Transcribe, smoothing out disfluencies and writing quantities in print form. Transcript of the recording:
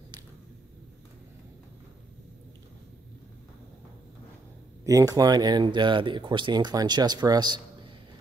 The incline and, of course, the incline chest press.